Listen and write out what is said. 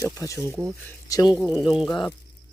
쪽파 전국 농가.